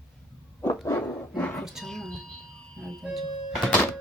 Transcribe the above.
Benim fırçam nerede? Nerede acaba?